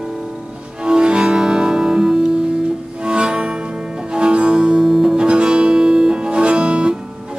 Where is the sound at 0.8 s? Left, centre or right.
Right.